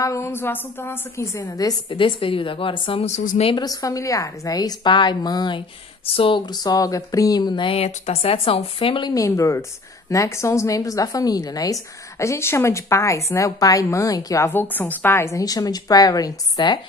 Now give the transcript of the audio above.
Alunos, o assunto da nossa quinzena desse período agora são os membros familiares, né? Ex-pai, mãe, sogro, sogra, primo, neto, tá certo? São family members, né? Que são os membros da família, né? Isso a gente chama de pais, né? O pai e mãe, que o avô que são os pais, a gente chama de parents, né?